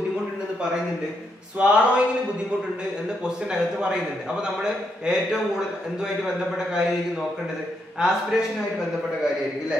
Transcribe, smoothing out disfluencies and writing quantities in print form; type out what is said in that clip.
ബുദ്ധിമുട്ടുണ്ടെന്ന് പറയുന്നുണ്ട്, സ്വാളോയിങ്ങിന് ബുദ്ധിമുട്ടുണ്ട് എന്ന് ക്വസ്റ്റ്യൻ അകത്ത് പറയുന്നുണ്ട്. അപ്പൊ നമ്മൾ ഏറ്റവും കൂടുതൽ എന്തുമായിട്ട് ബന്ധപ്പെട്ട കാര്യമായിരിക്കും നോക്കേണ്ടത്? ആസ്പിറേഷനുമായിട്ട് ബന്ധപ്പെട്ട കാര്യമായിരിക്കും അല്ലേ?